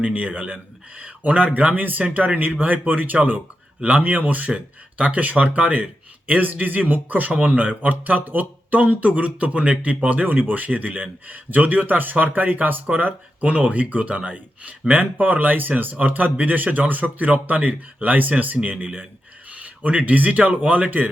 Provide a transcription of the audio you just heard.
নিয়ে গেলেন। ওনার গ্রামীণ সেন্টারের নির্বাহী পরিচালক লামিয়া মোর্শেদ, তাকে সরকারের এসডিজি মুখ্য সমন্বয়ক, অর্থাৎ অত্যন্ত গুরুত্বপূর্ণ একটি পদে উনি বসিয়ে দিলেন, যদিও তার সরকারি কাজ করার কোনো অভিজ্ঞতা নাই। Man power licence, অর্থাৎ বিদেশে জনশক্তি রপ্তানির লাইসেন্স নিয়ে নিলেন। উনি ডিজিটাল ওয়ালেটের।